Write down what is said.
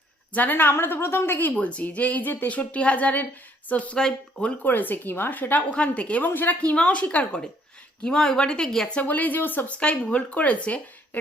জানে না, আমরা তো প্রথম থেকেই বলছি যে এই যে 63,000-এর সাবস্ক্রাইব হোল্ড করেছে কিমা, সেটা ওখান থেকে, এবং সেটা কিমাও স্বীকার করে। কিমা ওই বাড়িতে গেছে বলেই যে ও সাবস্ক্রাইব হোল্ড করেছে।